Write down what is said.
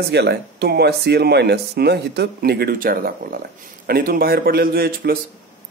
गेलाय तो Cl minus न इथं निगेटिव्ह चार्ज दाखवला आहे आणि इथून बाहेर पडलेला जो H plus.